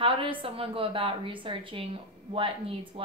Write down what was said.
How does someone go about researching what needs what?